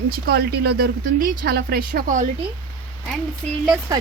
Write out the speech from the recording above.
మంచి క్వాలిటీలో దొరుకుతుంది, చాలా fresh quality and seedless.